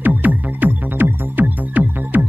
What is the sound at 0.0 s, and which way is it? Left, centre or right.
Music, right.